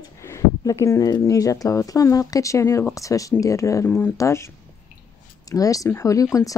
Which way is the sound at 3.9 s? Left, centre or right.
Left.